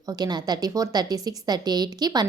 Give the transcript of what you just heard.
ఓకేనా? 34, 36, 38కి.